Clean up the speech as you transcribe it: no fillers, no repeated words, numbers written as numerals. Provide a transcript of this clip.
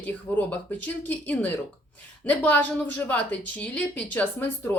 Хворобах печінки і нирок. Не бажано вживати чилі під час менструації.